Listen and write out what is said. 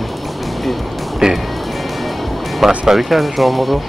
مسخره کردی شما ما رو.